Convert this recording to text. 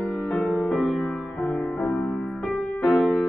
(no speech)